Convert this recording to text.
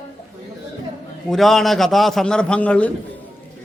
പുരാണ കഥാസന്ദർഭങ്ങൾ.